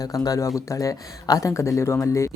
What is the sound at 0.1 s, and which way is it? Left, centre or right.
Speech, left.